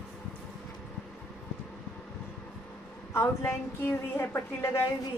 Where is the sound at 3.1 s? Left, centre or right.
Left.